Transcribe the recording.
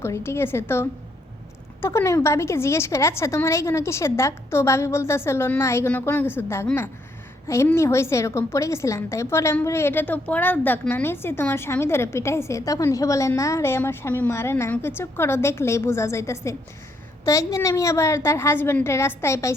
করি, ঠিক আছে। তো তখন আমি বাবিকে জিজ্ঞেস করি, আচ্ছা তোমার এইগুলো কিসের দাগ? তো বাবি বলতেছিল না এগুলো কোনো কিছুর দাগ না, এমনি হয়েছে, এরকম পড়ে গেছিলাম তাই। পরে আমি বলি এটা তো পড়ার দাগ না, নিচে তোমার স্বামী ধরে পিটাইছে। তখন সে বলে না রে আমার স্বামী মারে না। আমি চুপ করো, দেখলেই বোঝা যাইতেছে। তো একদিন আমি আবার তার হাজব্যান্ডের রাস্তায় পাইছি।